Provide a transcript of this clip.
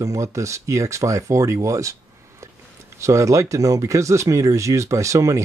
Than what this EX540 was. So I'd like to know, because this meter is used by so many